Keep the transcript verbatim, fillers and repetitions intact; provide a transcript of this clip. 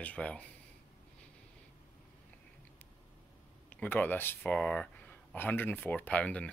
As well. We got this for a hundred and four pounds in the